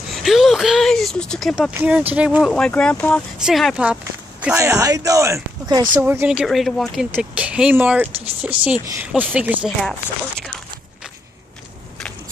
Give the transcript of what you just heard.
Hello guys, it's Mr. Kpop here, and today we're with my grandpa. Say hi, Pop. Hi, how you doing? Okay, so we're gonna get ready to walk into Kmart to see what figures they have. So let's go.